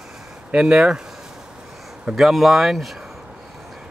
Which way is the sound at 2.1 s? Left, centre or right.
Centre.